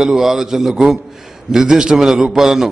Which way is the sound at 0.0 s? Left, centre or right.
Centre.